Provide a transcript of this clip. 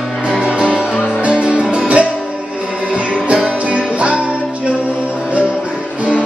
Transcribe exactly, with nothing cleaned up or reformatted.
Hey, you got to hide your love.